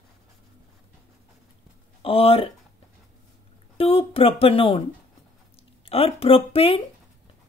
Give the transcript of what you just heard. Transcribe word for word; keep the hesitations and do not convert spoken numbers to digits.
or two propanone or propane.